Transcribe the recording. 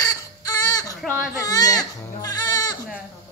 Private jet. No.